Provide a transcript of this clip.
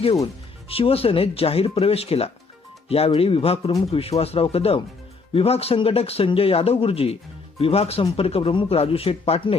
घेऊन शिवसेनेत जाहीर प्रवेश केला. यावेळी विभाग प्रमुख विश्वासराव कदम, विभाग संघटक संजय यादव गुरुजी, विभाग संपर्क प्रमुख राजू शेठ पाटणे.